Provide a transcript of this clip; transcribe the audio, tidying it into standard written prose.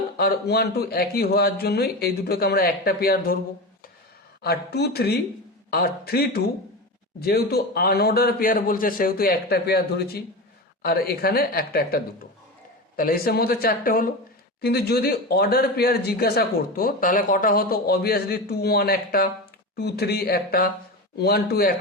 আর 1 2 একই হওয়ার জন্যই এই দুটোকে আমরা একটা পেয়ার ধরবো। আর 2 3 আর 3 2 যেহেতু আনঅর্ডার পেয়ার বলছে, সেহেতু একটা পেয়ার ধরেছি, আর এখানে একটা একটা দুটো, তাহলে এসের মধ্যে চারটে হলো। কিন্তু যদি অর্ডার পেয়ার জিজ্ঞাসা করতো, তাহলে কটা হতো? অবভিয়াসলি 2 1 একটা, 2 3 একটা, 1 2 একটা।